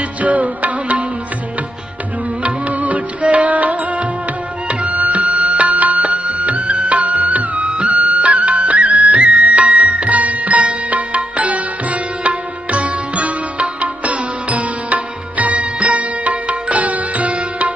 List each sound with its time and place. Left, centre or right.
0.2 s music: right
2.4 s music: right